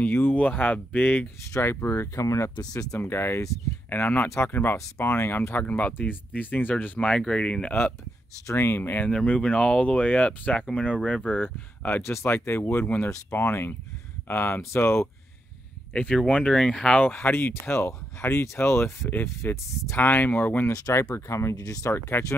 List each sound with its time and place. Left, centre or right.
0.0 s speech: left
1.6 s speech: left
3.0 s speech: left; by 7.7 s centre
8.5 s speech: left; by 11.2 s centre
11.2 s speech: left
12.0 s speech: left
13.1 s speech: left
15.9 s speech: centre
17.1 s speech: left
19.2 s speech: left
20.0 s speech: left
21.3 s speech: left
22.2 s speech: left